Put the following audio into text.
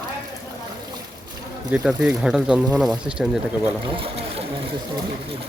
যেটা থেকে Ghatal Chandrakona bus stand যেটাকে বলা হয়।